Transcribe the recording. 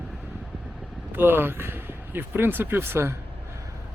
Так, і в принципі все.